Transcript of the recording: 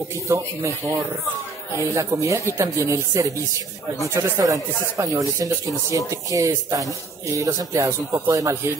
Poquito mejor la comida y también el servicio. Hay muchos restaurantes españoles en los que uno siente que están los empleados un poco de mal genio.